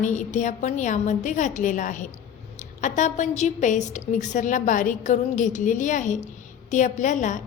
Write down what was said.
इथे आपण यामध्ये घातलेला आहे. आता आपण जी पेस्ट मिक्सरला बारीक करून घेतलेली आहे ती आपल्याला.